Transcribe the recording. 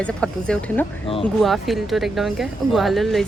যে ফটো যে উঠে ন, গোৱা ফিল্ডটোত একদম একে গোৱালৈ লৈ।